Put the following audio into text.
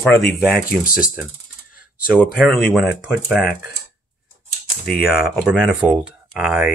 Part of the vacuum system. So apparently when I put back the upper manifold, I